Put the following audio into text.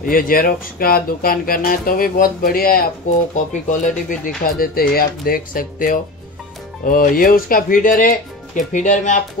ये जेरोक्स का दुकान करना है तो भी बहुत बढ़िया है। आपको कॉपी क्वालिटी भी दिखा देते हैं, ये आप देख सकते हो। ये उसका फीडर है कि फीडर में आपको।